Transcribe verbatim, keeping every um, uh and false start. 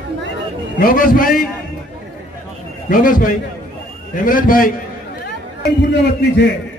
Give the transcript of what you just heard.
નોગસભાઈ, નોગસભાઈ, હેમરાજભાઈ પૂરના વતની છે.